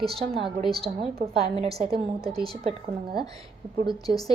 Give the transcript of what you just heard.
ఇష్టం, నాకు కూడా ఇష్టము. ఇప్పుడు 5 మినిట్స్ అయితే మూత తీసి పెట్టుకున్నాం కదా. ఇప్పుడు చూస్తే.